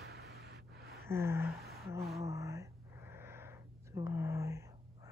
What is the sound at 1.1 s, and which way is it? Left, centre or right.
Speech, centre.